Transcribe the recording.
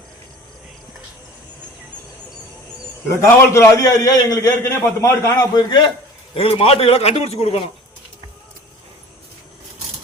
இந்த காவல்துறை அதிகாரியா எங்களுக்கு ஏற்கனவே 10 மாடு காணாம போயிருக்கு. எங்களுக்கு மாட்டுகளை கண்டுபிடிச்சு கொடுக்கணும்.